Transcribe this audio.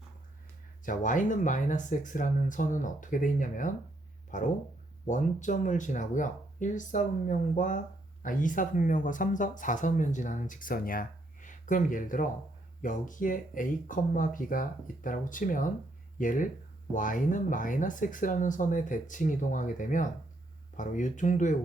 자, y는 마이너스 x라는 선은 어떻게 돼 있냐면 바로 원점을 지나고요. 1사분면과 2사분면과 3사, 4사분면 지나는 직선이야. 그럼 예를 들어 여기에 a, b가 있다라고 치면 얘를 y는 마이너스 x라는 선에 대칭 이동하게 되면 바로 이 정도에.